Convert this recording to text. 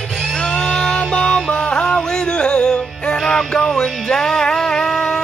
I'm on my highway to hell, and I'm going down.